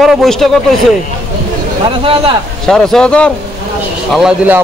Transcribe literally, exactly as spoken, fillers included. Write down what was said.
বড় বয়সটা কত হয়েছে? সাড়ে ছয় হাজার। আল্লাহ দিলে।